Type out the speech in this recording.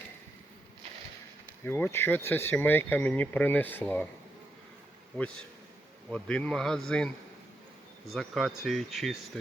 І от що ця сімейка мені принесла. Ось один магазин з акацією чистою.